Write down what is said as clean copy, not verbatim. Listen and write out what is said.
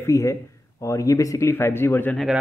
FE है और ये basically 5G version है। अगर